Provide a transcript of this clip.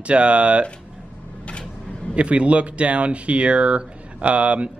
If we look down here,